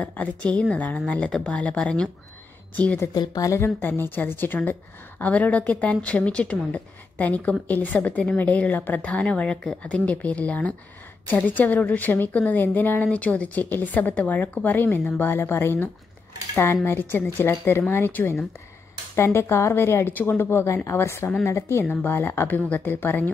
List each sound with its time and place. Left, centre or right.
0.0 s a woman's voice: left
3.8 s a woman's voice: left
21.8 s speech: left